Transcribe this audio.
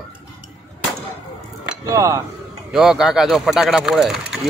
જો કાકા જો ફટાકડા ફોડે.